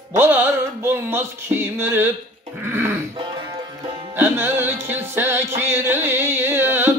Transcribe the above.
Bolar bo'lmaz kemirib, Emel kelsa kerilib.